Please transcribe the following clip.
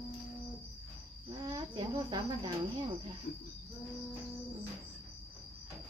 มาเสียงโทรศัพท์มาดังแฮงค่ะ